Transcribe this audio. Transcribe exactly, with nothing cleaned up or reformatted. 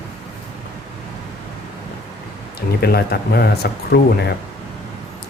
อันนี้เป็นรอยตัดเมื่อสักครู่นะครับ